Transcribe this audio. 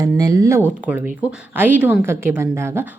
ಅದನ್ನೆಲ್ಲ ಓದ್ಕೊಳ್ಬೇಕು. 5 ಅಂಕಕ್ಕೆ ಬಂದಾಗ.